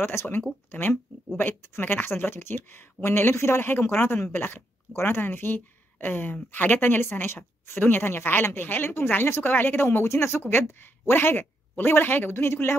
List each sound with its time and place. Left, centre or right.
0.0 s speech: left